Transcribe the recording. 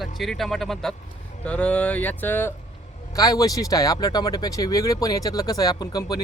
Cherry टमाटर म्हणतात. तर याचं काय वैशिष्ट्य आहे आपल्या टोमॅटोपेक्षा वेगळे पण ह्याच्यातलं कसं आहे, आपण कंपनी.